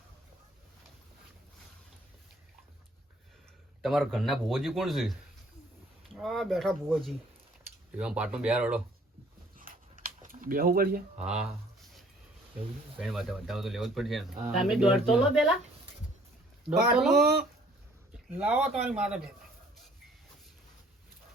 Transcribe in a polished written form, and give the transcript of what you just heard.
તમારા ઘરના ભુવોજી કોણ છે? આ બેઠા ભુવાજી. એવા પાટમાં બે રડો. બેહવું પડશે. હા, એવું છે? બેન વાત વધાવો તો લેવો જ પડશે ને. તમે દોડતો લો પેલા. દોડતો લો. પાટમાં લાવો તમારી માતા બેન.